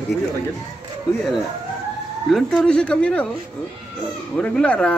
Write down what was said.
Puyo ra gyud. Kuya na. Ilang taon siya kamera oh. Oh, murag wala ra.